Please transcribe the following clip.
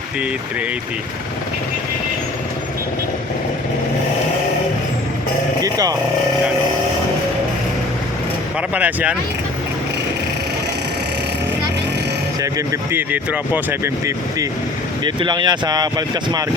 380. Dito, ano? Para parehas yan? 750. Dito raw po, 750. Dito lang yan sa Balagtas Market.